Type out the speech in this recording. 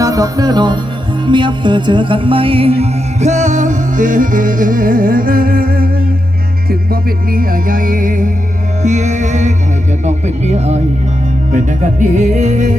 ดอกเด้อน้องเมียเธอเจอกันไหม เฮ้อ ถึงบ่เป็นเมียใหญ่ พี่ก็ให้แกน้องเป็นเมียไอ เป็นกันดี